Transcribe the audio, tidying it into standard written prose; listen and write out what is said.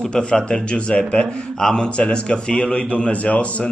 Pe Fratel Giuseppe, am înțeles că fiii lui Dumnezeu sunt.